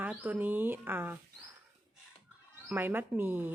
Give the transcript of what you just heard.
ตัวนี้ ไหมมัดหมี่